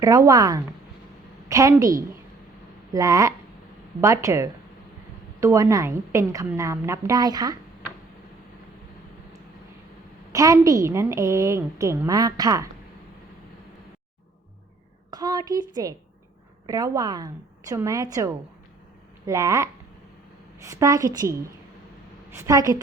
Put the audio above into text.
ระหว่าง candy และ butter ตัวไหนเป็นคำนามนับได้คะ Candy นั่นเองเก่งมากค่ะ ข้อที่ 7 ระหว่าง tomato และ spaghetti.